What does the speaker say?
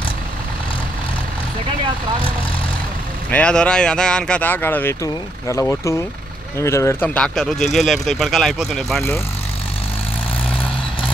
అయ్యా దొరా, ఇది అంతా కాని కదా, గడ పెట్టు, గట్ల ఒట్టు, మేము ఇట్లా పెడతాం ట్రాక్టరు, జల్ది జల్ది అయిపోతాయి. ఇప్పటికల్లా అయిపోతున్నాయి బండ్లు.